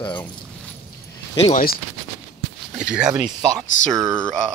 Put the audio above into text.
So, anyways, if you have any thoughts or